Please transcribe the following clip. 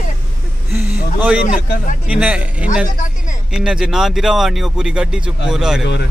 ओ इन्ने जे ना दिरावानी वो पूरी गाड़ी चुप हो रहा है।